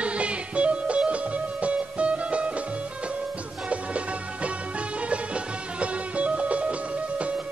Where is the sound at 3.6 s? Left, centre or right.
Right.